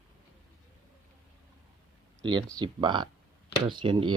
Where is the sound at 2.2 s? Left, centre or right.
Centre.